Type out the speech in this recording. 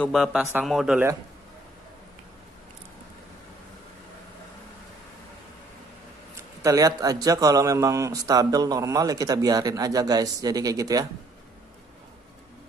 Coba pasang modul ya. Kita lihat aja kalau memang stabil normal ya kita biarin aja guys. Jadi kayak gitu ya.